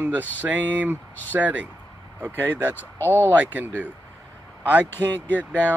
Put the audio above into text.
The same setting. Okay, that's all I can do. I can't get down.